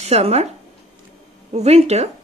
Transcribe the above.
Summer, winter.